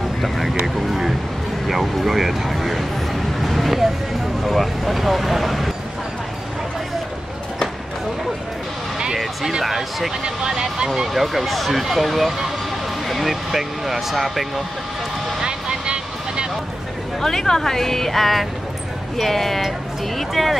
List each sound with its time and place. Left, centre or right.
0.2 s vehicle: centre
1.7 s speech: centre
2.5 s a sound: centre
4.6 s speech: centre
8.9 s music: centre
9.5 s speech: centre
10.2 s speech: centre
11.1 s speech: centre
15.4 s vehicle: right
17.2 s speech: centre